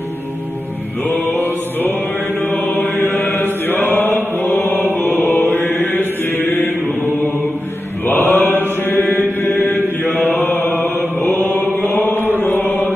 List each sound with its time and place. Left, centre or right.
1.3 s music: left
2.4 s chant: left
8.2 s mantra: left
11.5 s chant: left